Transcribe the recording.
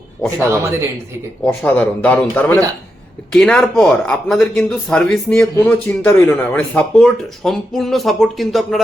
সেটা আমাদের এন্ড থেকে। অসাধারণ, দারুণ। তার মানে কেনার পর আপনাদের কিন্তু সার্ভিস নিয়ে কোনো চিন্তা রইল না, মানে সাপোর্ট, সম্পূর্ণ সাপোর্ট কিন্তু আপনারা।